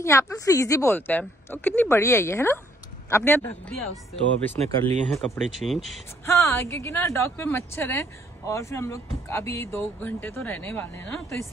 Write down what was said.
यहाँ पे फ्रीजी बोलते हैं। और कितनी बड़ी है ये, है ना? अपने आप ढक दिया उससे। तो अब इसने कर लिए हैं कपड़े चेंज। हाँ, क्योंकि ना डॉग पे मच्छर है और फिर हम लोग अभी 2 घंटे तो रहने वाले हैं ना, तो।